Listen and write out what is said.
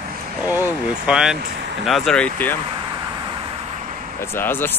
Oh, we find another ATM at the other.